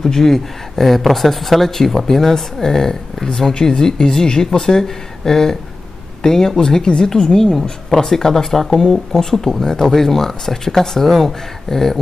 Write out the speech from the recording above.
De processo seletivo. Apenas eles vão te exigir que você tenha os requisitos mínimos para se cadastrar como consultor, né? Talvez uma certificação,